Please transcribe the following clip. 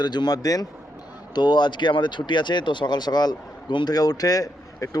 জুম্মার দিন, তো আজকে আমাদের ছুটি আছে। তো সকাল সকাল ঘুম থেকে উঠে একটু।